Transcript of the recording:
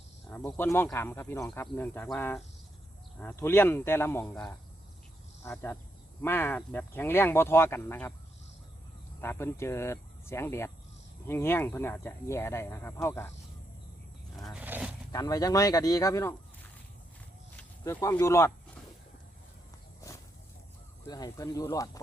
บ่ควรมองข้ามครับพี่น้องครับ เนื่องจากว่า ทุเรียนแต่ละหม่องก็ อาจจะมาแบบแข็งแรงบ่ทอกันนะครับ ถ้าเพิ่นเจอแสงแดดแห้งๆเพิ่นอาจจะแย่ได้นะครับเฮาก็ กันไว้จักหน่อยก็ดีครับพี่น้อง เพื่อความอยู่รอด เพื่อให้เพิ่นอยู่รอด